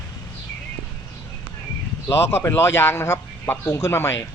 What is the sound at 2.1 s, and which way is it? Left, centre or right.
A man's voice, left.